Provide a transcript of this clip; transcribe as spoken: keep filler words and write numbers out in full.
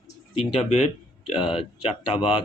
তিনটা বেড, চারটা বাথ।